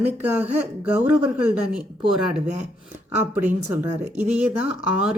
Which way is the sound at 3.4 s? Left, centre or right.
Centre.